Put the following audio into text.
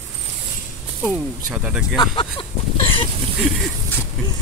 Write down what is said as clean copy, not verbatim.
ओ छाता ढक गया।